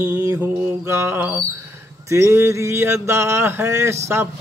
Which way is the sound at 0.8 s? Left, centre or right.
Right.